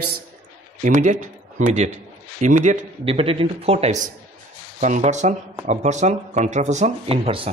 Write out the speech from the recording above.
Immediate, mediate. Immediate divided into four types: conversion, obversion, contraversion, inversion.